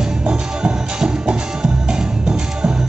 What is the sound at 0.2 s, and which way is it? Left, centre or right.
Music, right.